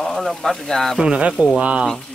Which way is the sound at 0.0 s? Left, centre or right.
Centre.